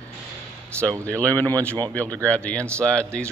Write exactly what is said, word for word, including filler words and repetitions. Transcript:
So the aluminum ones, you won't be able to grab the inside. These